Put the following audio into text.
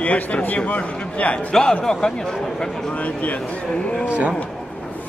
Это не можешь взять. Да, конечно, конечно. Молодец. Все.